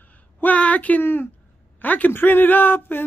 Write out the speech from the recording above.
Well, I can print it up.